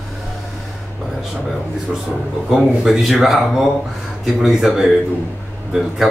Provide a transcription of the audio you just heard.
Vabbè, lasciamo perdere, un discorso lungo. Comunque dicevamo che volevi sapere tu del capo.